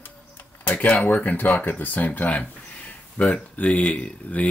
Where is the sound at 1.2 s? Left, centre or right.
Left.